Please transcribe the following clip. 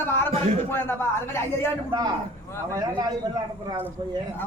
ஆரம்பம் போயிருந்தாப்பா அதுக்காட்டி ஐயா. அவன் ஏன்டா அது மாதிரி அனுப்புறான் அவளை போய்?